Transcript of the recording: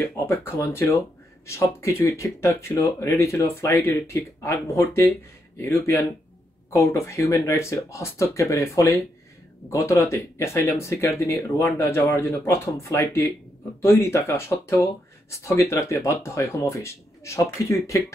অপেক্ষমান ছিল, সব কিছুই ঠিকঠাক ছিল, রেডি ছিল। ফ্লাইটের ঠিক আগ মুহূর্তে European court of human রাইটসের হস্তক্ষেপের ফলে গতরাতে অ্যাসাইলাম সিকারদের নিয়ে রুয়ান্ডা যাওয়ার জন্য প্রথম ফ্লাইটটি তৈরি থাকা সত্ত্বেও স্থগিত রাখতে বাধ্য হয় হোম অফিস। সবকিছুই ঠিকঠাক।